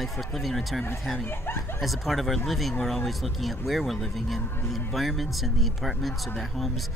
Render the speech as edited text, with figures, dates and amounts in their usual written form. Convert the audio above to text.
Life worth living, retirement worth having. As a part of our living, we're always looking at where we're living and the environments and the apartments or their homes.